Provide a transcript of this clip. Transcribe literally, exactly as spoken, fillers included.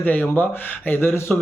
ചെയ്യുമ്പോൾ ഇതൊരു.